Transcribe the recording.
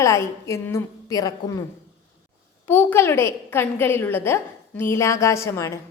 എന്നും പിറക്കുന്നു. പൂക്കളുടെ കൺകളിലുള്ളത് നീലാകാശമാണ്.